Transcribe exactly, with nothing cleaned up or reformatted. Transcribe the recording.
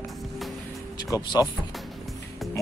Cukup soft.